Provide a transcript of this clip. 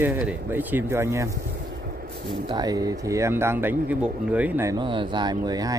Để bẫy chim cho anh em. Hiện tại thì em đang đánh cái bộ lưới này, nó là dài 12.